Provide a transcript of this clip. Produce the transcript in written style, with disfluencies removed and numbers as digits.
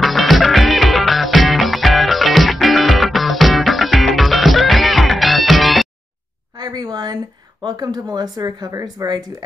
Hi everyone, welcome to Melissa Recovers, where I do